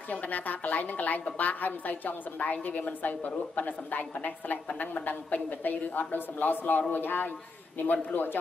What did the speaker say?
ខ្ញុំកណាថាកន្លែងហ្នឹងកន្លែងពិបាកហើយមិនសូវចង់សំដែងទេវាមិនសូវព្រោះប៉ុន្តែសំដែងប៉ុណ្ណេះស្លេះប៉ុណ្ណឹងមិនដឹងពេញបតីឬអត់ដូចសម្លស្លរួចហើយនិមន្តភ្លក់ចុះ។